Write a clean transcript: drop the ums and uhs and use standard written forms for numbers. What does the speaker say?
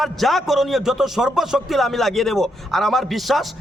যা করণীয় যত সর্বশক্তি আমি লাগিয়ে দেব। আর আমার বিশ্বাস।